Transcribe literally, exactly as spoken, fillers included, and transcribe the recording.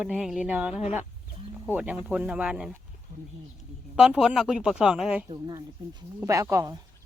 นแห้งลีนอนะเฮ้ยเนาะ โหดยังพ้นนะบ้านเนี่ยนะ คนแห้งดีเลย ตอนพ้นน่ะกูอยู่ปากซองนะเฮ้ย ตรงนั้นเป็นผู้ กูไปเอากล่อง